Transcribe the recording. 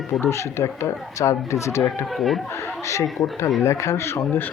প্রদর্শিত একটা 4 ডিজিটের একটা কোড, সেই কোডটা লেখার সঙ্গে।